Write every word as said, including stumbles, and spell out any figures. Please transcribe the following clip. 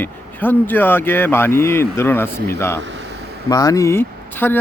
현저하게 많이 늘어났습니다. 많이 차량